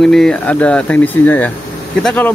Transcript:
Ini ada teknisinya ya. Kita kalau